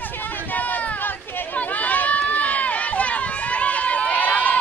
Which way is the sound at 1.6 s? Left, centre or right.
Left.